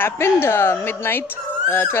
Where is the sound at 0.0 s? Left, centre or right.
Left.